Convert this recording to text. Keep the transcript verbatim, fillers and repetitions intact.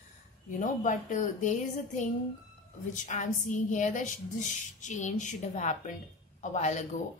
you know, but uh, there is a thing which I'm seeing here that sh- this change should have happened a while ago.